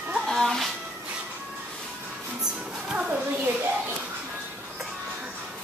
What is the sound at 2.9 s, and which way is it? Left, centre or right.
Speech, centre.